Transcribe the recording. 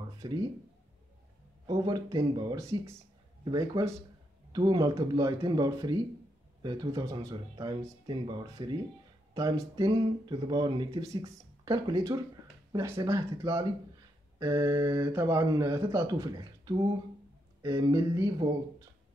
3 over 10 power 6، يبقى equals 2 multiply 10 power 3، 2000 sorry، times 10 power 3 times 10 to the power negative 6. Calculator ونحسبها، هتطلع لي طبعا هتطلع 2 في الآخر، 2 ملي فولت.